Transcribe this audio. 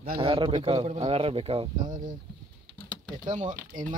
Agarra el Dale, dale, pone, pone, pone, pone. pescado, agarra el pescado. No, dale, dale. Estamos en